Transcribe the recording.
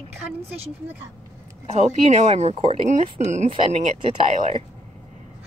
Condensation from the cup. I hope you know I'm recording this and sending it to Tyler.